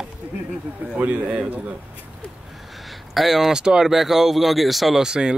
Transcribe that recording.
What is it? What you think? Hey, start it back over. We're gonna get the solo scene.